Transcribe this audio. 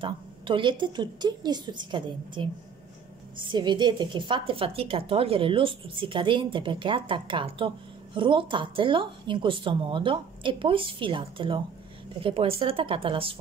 Togliete tutti gli stuzzicadenti. Se vedete che fate fatica a togliere lo stuzzicadente perché è attaccato, ruotatelo in questo modo e poi sfilatelo, perché può essere attaccata alla sfoglia.